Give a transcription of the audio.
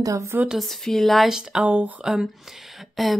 Da wird es vielleicht auch